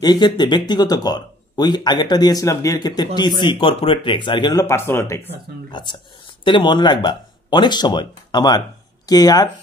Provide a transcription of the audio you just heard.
এই ক্ষেত্রে ব্যক্তিগত কর, ওই আগেরটা দিয়েছিলাম ডি এর ক্ষেত্রে TC corporate tax, আর এখানে হলো পার্সোনাল ট্যাক্স। আচ্ছা, তাহলে মনে রাখবা অনেক সময় আমার KR।